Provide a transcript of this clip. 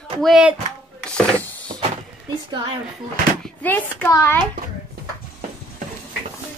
With this guy on Fortnite. This guy.